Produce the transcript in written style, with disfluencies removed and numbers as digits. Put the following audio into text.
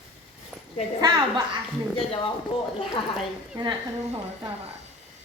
20 บาทหนึ่ง จะว่าโคตรหลาย นี่นะ ขนมห่อละ 20 บาท